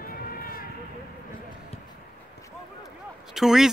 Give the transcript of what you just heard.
It's too easy.